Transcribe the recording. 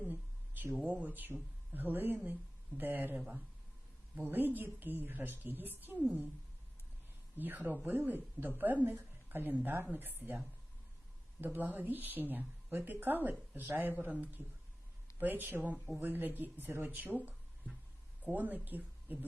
Чи овочу, глини, дерева. Були, дітки, іграшки їстівні. Їх робили до певних календарних свят. До Благовіщення випікали жайворонків, печивом у вигляді зірочок, коників і.